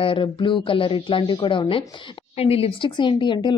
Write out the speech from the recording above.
Blue colour ఇట్లాంటివి కూడా ఉన్నాయి. అండ్ ఈ లిప్స్టిక్స్ ఏంటి అంటే